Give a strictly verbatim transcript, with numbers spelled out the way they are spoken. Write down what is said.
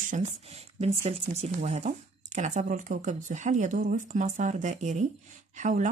الشمس. بالنسبة للتمثيل هو هذا، كنعتبروا الكوكب زحل يدور وفق مسار دائري حول.